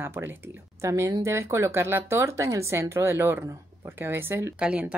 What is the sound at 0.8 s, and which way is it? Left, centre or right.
Speech, right.